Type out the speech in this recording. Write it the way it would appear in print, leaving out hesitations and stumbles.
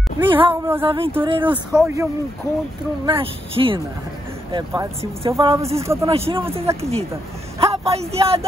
Ni hao, meus aventureiros, hoje eu me encontro na China. Se eu falar pra vocês que eu tô na China, vocês acreditam. Rapaziada,